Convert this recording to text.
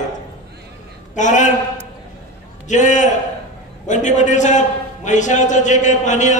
कारण जे बंटी पाटील साहेब, म्हैसाळचं जे काही पाणी.